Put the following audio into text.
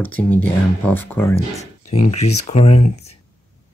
40 milliamp of current. To increase current,